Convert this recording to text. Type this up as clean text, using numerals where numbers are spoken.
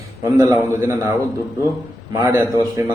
ಒಂದಲ್ಲ ಒಂದು ದಿನ ನಾವು ದುಡ್ಡು ಮಾಡಿ ಅಥವಾ ಶ್ರೀಮಂತ.